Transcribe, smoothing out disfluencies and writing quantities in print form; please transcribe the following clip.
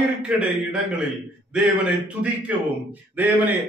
இருக்கிற இடங்களில் தேவனை துதிக்கவும் தேவனை.